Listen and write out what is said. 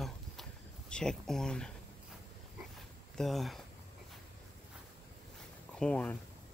Check on the corn.